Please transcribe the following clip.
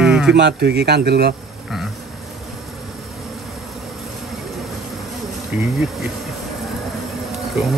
Iki madu iki kandel kok. Iya.